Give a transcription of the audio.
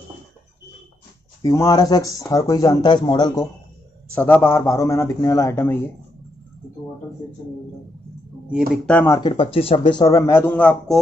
Puma RSX हर कोई जानता है इस मॉडल को, सदाबहार 12 महीना बिकने वाला आइटम है ये। ये बिकता है मार्केट 2500-2600 रुपये, मैं दूंगा आपको।